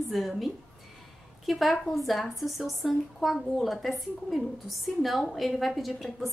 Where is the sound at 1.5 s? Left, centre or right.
Centre.